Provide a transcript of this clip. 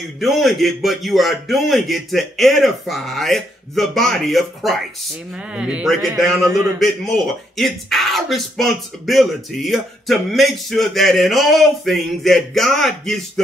You doing it, but you are doing it to edify the body of Christ. Amen. Let me break it down a little bit more. It's our responsibility to make sure that in all things that God gets the